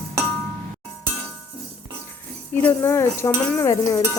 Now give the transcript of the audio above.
ഇതൊന്ന് ചുമന്ന് വരുന്ന ഒരു